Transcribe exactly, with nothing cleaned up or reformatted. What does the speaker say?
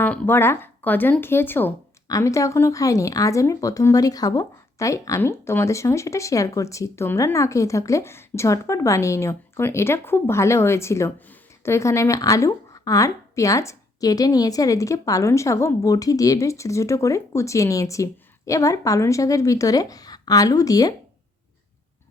বড়া কজন খেয়েছো? আমি তো এখনও খাইনি, আজ আমি প্রথমবারই খাবো, তাই আমি তোমাদের সঙ্গে সেটা শেয়ার করছি। তোমরা না খেয়ে থাকলে ঝটপট বানিয়ে নিও, কারণ এটা খুব ভালো হয়েছিল। তো এখানে আমি আলু আর পেঁয়াজ কেটে নিয়েছি, আর এদিকে পালং শাকও বটি দিয়ে বেশ ছোটো ছোটো করে কুচিয়ে নিয়েছি। এবার পালং শাকের ভিতরে আলু দিয়ে।